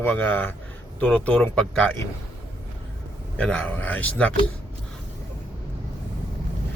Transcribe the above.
Mga turo-turong pagkain. Yan na, mga snacks.